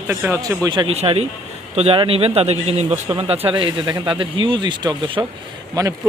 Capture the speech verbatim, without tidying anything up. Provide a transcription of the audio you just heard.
প্রত্যেকটা হচ্ছে বৈশাখী শাড়ি। তো যারা নেবেন তাদেরকে কিন্তু ইনবক্স করবেন। তাছাড়া এই যে দেখেন, তাদের হিউজ স্টক দর্শক, মানে।